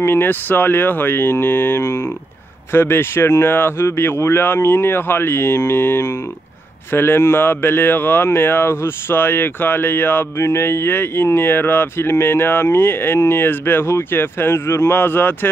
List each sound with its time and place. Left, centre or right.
0.0 s speech: left
10.3 s speech: left